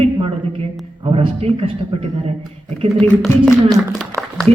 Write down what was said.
ಮಾಡೋದಕ್ಕೆ ಅವರಷ್ಟೇ ಕಷ್ಟಪಟ್ಟಿದ್ದಾರೆ. ಯಾಕೆಂದರೆ ಇತ್ತೀಚಿನ.